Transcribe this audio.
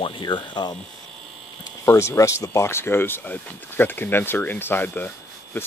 Want here. As far as the rest of the box goes, I've got the condenser inside the